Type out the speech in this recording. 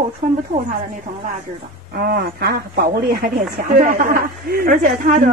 穿不透它的那层蜡质的。啊，它保护力还挺强。对对，而且它的。